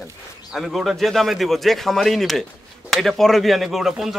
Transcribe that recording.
আমি গরুটা যে দামে দিব, যে খামারই নিবে, এটা পরের বিয়ানে গরুটা 50।